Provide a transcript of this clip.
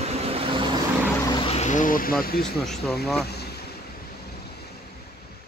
Ну вот написано, что она.